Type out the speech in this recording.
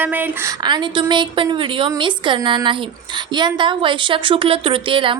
मिळेल आणि तुम्ही एक पण व्हिडिओ मिस करणार नाही. यंदा वैशाख शुक्ल तृतीयेला.